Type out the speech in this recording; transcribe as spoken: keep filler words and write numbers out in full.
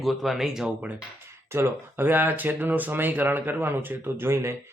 ગોતવા નહીં જવું પડે. ચલો, હવે આ છેદનું સમીકરણ કરવાનું છે, તો જોઈ લે.